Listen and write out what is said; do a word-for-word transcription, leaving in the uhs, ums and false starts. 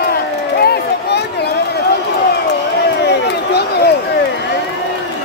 ¡Eso, coño! ¡La boca del estómago! ¡La boca del estómago!